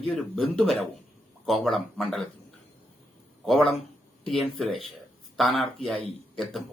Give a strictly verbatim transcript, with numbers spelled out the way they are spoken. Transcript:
വലിയൊരു ബന്ധുബലവും Kovalam മണ്ഡലത്തിലുണ്ട്. Kovalam T N Suresh സ്ഥാനാർത്ഥിയായി എത്തുമ്പോൾ.